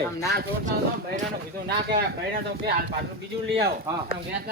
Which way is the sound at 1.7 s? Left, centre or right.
Right.